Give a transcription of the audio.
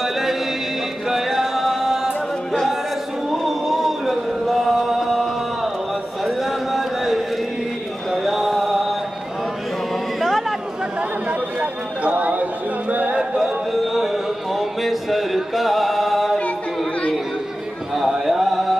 अलैका या रसूल अल्लाह वसल्लम अलैका या। आज मैं कदमों में सरकार के आया।